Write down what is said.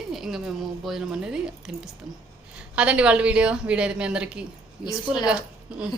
ఇంకా మేము భోజనం అనేది తినిపిస్తాము. అదండి వాళ్ళ వీడియో. వీడియో అయితే మీ అందరికీ యూస్ఫుల్గా.